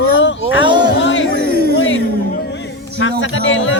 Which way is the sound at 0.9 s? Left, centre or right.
Left.